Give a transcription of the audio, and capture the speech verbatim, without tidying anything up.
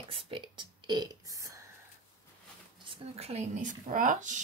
Next bit is just going to clean this brush.